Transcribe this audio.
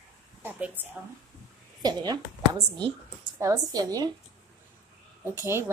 Epic fail. Failure. That was me. That was a failure. Okay.